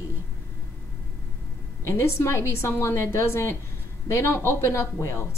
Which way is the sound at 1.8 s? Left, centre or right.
Left.